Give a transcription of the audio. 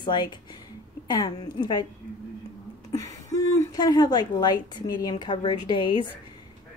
Like, if I kind of have like light to medium coverage days.